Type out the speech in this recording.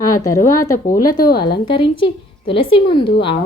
ఆ తరువాత పూలతో అలంకరించి తులసి ముందు.